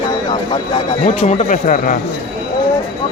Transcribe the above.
மூச்சு மட்டும் பேசுகிறாருண்ணா.